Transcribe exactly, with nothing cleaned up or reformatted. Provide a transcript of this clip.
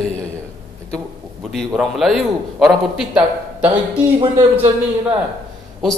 Ya, ya. Itu budi orang Melayu. Orang putih tak tak reti benda macam ni lah.